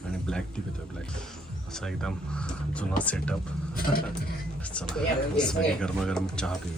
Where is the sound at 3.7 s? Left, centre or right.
Left.